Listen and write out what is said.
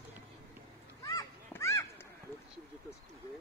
No to się będzie tęskniło.